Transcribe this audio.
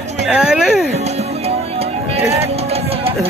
Allez.